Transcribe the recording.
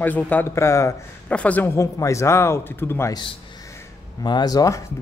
Mais voltado para fazer um ronco mais alto e tudo mais. Mas ó,